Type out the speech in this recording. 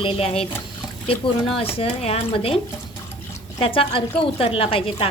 आहेत ते पूर्ण असं यामध्ये त्याचा अर्क उतरला पाहिजे.